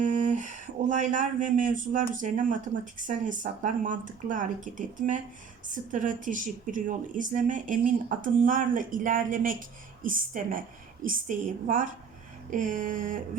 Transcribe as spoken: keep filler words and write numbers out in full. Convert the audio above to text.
Olaylar ve mevzular üzerine matematiksel hesaplar, mantıklı hareket etme, stratejik bir yol izleme, emin adımlarla ilerlemek isteme isteği var. Ee,